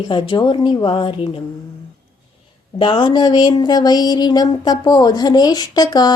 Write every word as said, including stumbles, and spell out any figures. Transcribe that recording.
ಹಜೋರ್ನಿವಾರಿಣಂ ದಾನವೇಂದ್ರವೈರಿಣಂ ತಪೋಧನೇಷ್ಟಕ.